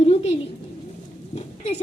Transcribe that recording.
सुरू केली.